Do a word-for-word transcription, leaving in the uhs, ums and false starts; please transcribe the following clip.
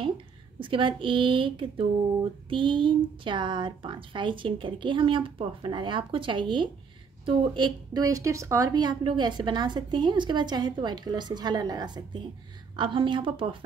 उसके बाद एक दो तीन चार पाँच, फाइव चेन करके हम यहाँ पर पफ बना रहे हैं। आपको चाहिए तो एक दो स्टेप्स और भी आप लोग ऐसे बना सकते हैं। उसके बाद चाहे तो वाइट कलर से झालर लगा सकते हैं। अब हम यहाँ पर पफ।